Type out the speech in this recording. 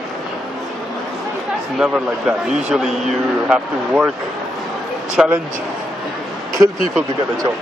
It's never like that. Usually you have to work, challenge, kill people to get a job.